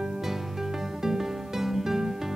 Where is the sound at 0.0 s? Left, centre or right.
Centre.